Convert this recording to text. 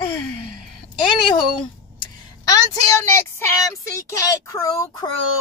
Anywho, until next time, CK Crew.